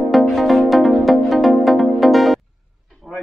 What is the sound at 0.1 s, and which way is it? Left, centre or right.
Music, centre.